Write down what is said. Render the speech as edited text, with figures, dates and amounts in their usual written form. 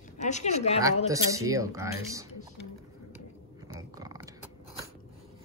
I'm just gonna grab all the seal, guys. Oh god.